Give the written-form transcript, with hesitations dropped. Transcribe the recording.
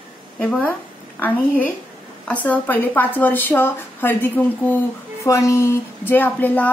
हे बघा, आणि हे असं पहिले 5 वर्ष हळदी कुंकू फणी जे आपल्याला.